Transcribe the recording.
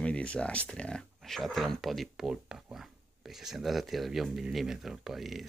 I disastri, eh? Lasciatele un po' di polpa qua, perché se andate a tirare via un millimetro poi.